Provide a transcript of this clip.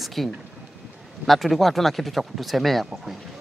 Maskini na tulikuwa hatuna kitu cha kutusemea kwa kweli.